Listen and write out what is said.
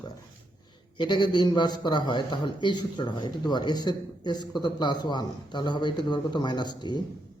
এটাকে যদি ইনভার্স করা হয়, তাহলে এই সূত্রটা হয়, e to the power s, s কত? প্লাস ওয়ান, তাহলে হবে e to the পাওয়ার কত? Minus t.